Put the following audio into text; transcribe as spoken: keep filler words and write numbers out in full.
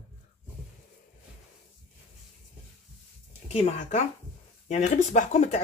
كيما هكا، يعني غير بصباحكم.